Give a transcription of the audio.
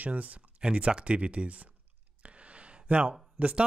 And its activities. Now, the